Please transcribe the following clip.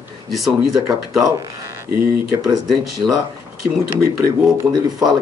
De São Luís, da capital, e que é presidente de lá, que muito me pregou quando ele fala.